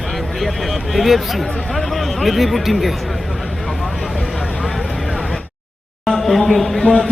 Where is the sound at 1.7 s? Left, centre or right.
Centre.